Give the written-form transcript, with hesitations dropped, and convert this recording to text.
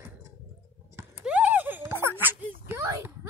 This is going.